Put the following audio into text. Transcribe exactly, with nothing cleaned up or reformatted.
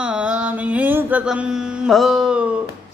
मीच शम्भो।